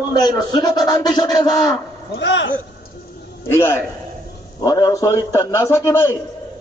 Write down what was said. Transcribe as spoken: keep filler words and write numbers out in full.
本来の姿なんでしょう、皆さん。以外、我々はそういった情けない。